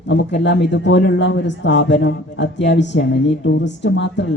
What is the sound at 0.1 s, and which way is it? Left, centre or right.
A man's voice, left.